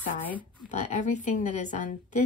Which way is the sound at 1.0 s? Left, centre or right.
Left.